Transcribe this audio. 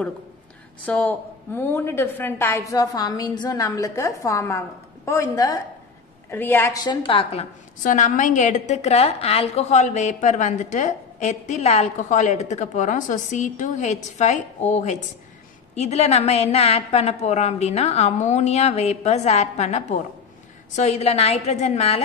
கொடுக்கும். ஸோ மூணு different types of அமீன்ஸும் நம்மளுக்கு ஃபார்ம் ஆகும். இப்போ இந்த ரியாக்ஷன் பார்க்கலாம். ஸோ நம்ம இங்கே எடுத்துக்கிற ஆல்கஹால் வேப்பர் வந்துட்டு எத்தில் ஆல்கஹால் எடுத்துக்க போகிறோம். So C2H5OH. இதில் நம்ம என்ன ஆட் பண்ண போகிறோம் அப்படின்னா ammonia vapours add பண்ண போகிறோம். ஸோ இதில் நைட்ரஜன் மேலே